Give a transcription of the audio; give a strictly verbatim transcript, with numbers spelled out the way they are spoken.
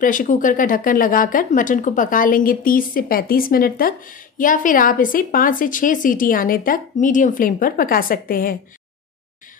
Pressure cooker का ढक्कन लगाकर मटन को पका लेंगे तीस से पैंतीस मिनट तक, या फिर आप इसे पाँच से छः सीटी आने तक मीडियम फ्लेम पर पका सकते हैं।